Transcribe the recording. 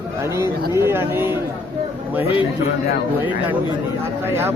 आणि मी आणि महेश डांगेजी आता या.